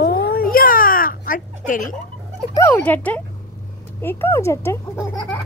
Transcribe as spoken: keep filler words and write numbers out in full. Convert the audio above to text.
या तेरी क्या हो जाता है, ये क्या हो जाता है?